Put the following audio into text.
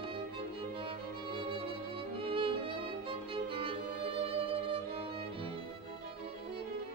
(no speech)